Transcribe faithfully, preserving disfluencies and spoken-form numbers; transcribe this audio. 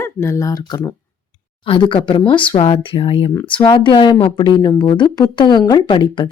நல்லா இருக்கணும். அதுக்கப்புறமா சுவாத்தியாயம். சுவாத்தியாயம் அப்படின்னும் போது புத்தகங்கள் படிப்பது.